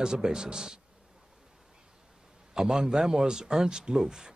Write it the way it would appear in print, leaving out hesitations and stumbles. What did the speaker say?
As a basis. Among them was Ernst Loof,